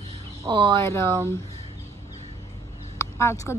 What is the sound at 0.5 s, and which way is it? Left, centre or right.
Speech, centre.